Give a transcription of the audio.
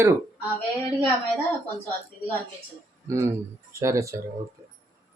వేడిగా మీద కొంచెం అంత ఇదిగా అనిపించదు. సరే సరే, ఓకే.